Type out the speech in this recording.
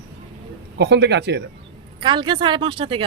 কখন থেকে আছে এরা? কালকে 5:30 থেকে।